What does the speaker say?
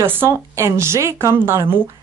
Le son NG, comme dans le mot.